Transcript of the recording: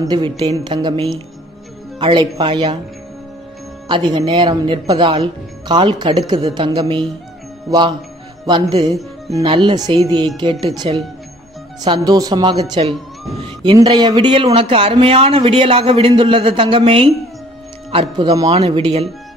வந்துவிட்டேன் தங்கமே, அழைப்பாயா? அதிக நேரம் நிற்பதால் கால் கடுக்குது தங்கமே. வா, வந்து நல்ல செய்தியை கேட்டுச் செல், சந்தோஷமாகச் செல். இன்றைய விடியல் உனக்கு அருமையான விடியலாக விடிந்துள்ளது தங்கமே, அற்புதமான விடியல்.